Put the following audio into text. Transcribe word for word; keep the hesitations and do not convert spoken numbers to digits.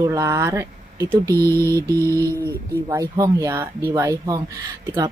Dolar itu di di di Waihong ya, di Waihong.